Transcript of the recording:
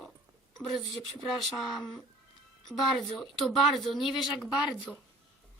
Bardzo cię przepraszam. Bardzo. I to bardzo. Nie wiesz, jak bardzo.